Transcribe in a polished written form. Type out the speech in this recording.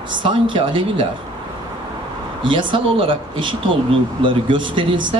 Sanki Aleviler yasal olarak eşit oldukları gösterilse.